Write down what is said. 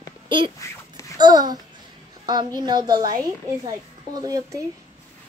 It, you know, the light is like all the way up there.